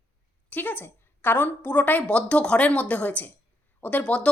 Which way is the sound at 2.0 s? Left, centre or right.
Centre.